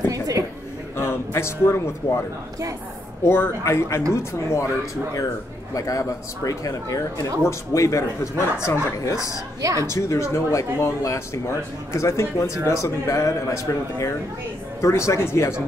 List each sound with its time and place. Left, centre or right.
0.1 s a sound: right
0.9 s a man's voice: left
3.3 s speech: left
5.8 s speech: left
9.6 s a woman's voice: right
9.8 s speech: left